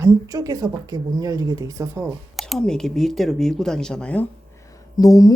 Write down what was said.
안쪽에서밖에 못 열리게 돼 있어서 처음에 이게 밀대로 밀고 다니잖아요. 너무